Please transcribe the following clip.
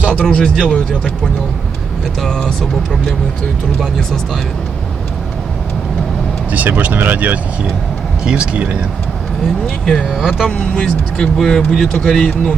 Завтра уже сделают, я так понял. Это особо проблемы труда не составит. Здесь я будешь номера делать какие? Киевские или нет? Не, а там мы как бы будет только ну,